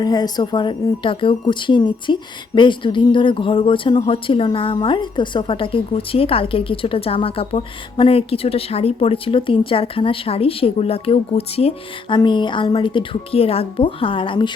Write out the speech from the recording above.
সোফাটাকেও গুছিয়ে নিচ্ছি। বেশ দুদিন ধরে ঘর গোছানো হচ্ছিল না আমার, তো সোফাটাকে গুছিয়ে কালকের কিছুটা জামা কাপড়, মানে কিছুটা শাড়ি পরেছিল, 3-4খানা শাড়ি, সেগুলোকেও গুছিয়ে আমি আলমারিতে ঢুকিয়ে রাখবো। আর আমি